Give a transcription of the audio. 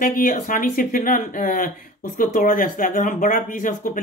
कि ये आसानी से फिर ना उसको तोड़ा जा सकता है। अगर हम बड़ा पीस है उसको।